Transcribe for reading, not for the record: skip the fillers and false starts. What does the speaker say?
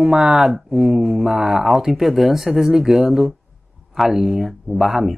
uma alta impedância desligando a linha no barramento.